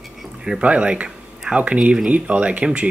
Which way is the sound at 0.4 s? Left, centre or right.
Centre.